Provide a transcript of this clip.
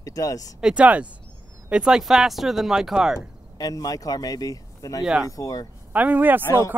It does. It does. It's like faster than my car. And my car maybe. The 944. I mean, we have slow cars.